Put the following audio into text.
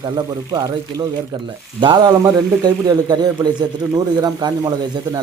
கடலைப்பருப்பு, அரை கிலோ வேர்க்கடலை, தாராளமாக 2 கைப்பிடி அளவு கறிவேப்பிலை சேர்த்துட்டு 100 கிராம் காஞ்ச மிளகாய் சேர்த்து.